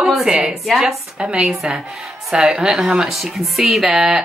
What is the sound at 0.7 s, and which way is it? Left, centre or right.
A woman's voice, centre.